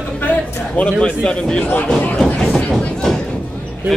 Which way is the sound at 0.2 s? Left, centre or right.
Left.